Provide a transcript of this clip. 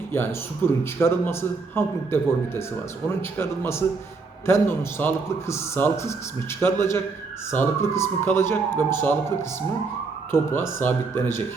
Yani spurun çıkarılması, Haglund deformitesi varsa onun çıkarılması, tendonun sağlıksız kısmı çıkarılacak, sağlıklı kısmı kalacak ve bu sağlıklı kısmı topuğa sabitlenecek.